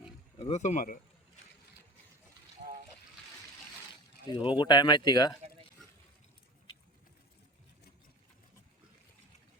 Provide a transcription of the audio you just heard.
ಅದು ಸುಮಾರು. ಈಗ ಹೋಗೋ ಟೈಮ್ ಆಯ್ತು ಈಗ.